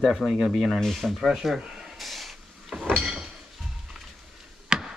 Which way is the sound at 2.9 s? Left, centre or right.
Centre.